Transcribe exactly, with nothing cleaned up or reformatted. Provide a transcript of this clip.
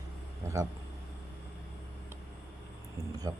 นะครับ ครับ